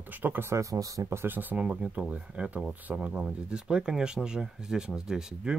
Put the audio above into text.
Что касается у нас непосредственно самой магнитолы, это вот самое главное здесь дисплей, конечно же. Здесь у нас 10 дюймов.